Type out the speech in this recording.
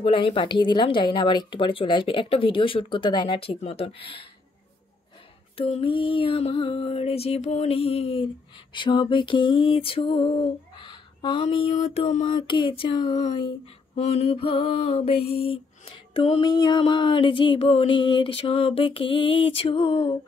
বলে আমি পাঠিয়ে দিলাম, জানি না আবার একটু পরে চলে আসবে। একটা ভিডিও শ্যুট করতে দেয় না ঠিক মতন। তুমি আমার জীবনের সব কিছু, আমিও তোমাকে চাই অনুভবে। তুমি আমার জীবনের সব কিছু।